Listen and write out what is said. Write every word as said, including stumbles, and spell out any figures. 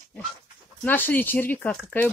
Нашли червяка, какая.